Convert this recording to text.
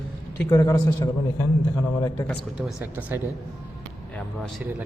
ঠিক করে করার চেষ্টা করবেন। এখানে দেখুন আমরা একটা কাজ করতে পারছি, একটা সাইডে আমরা সেরে।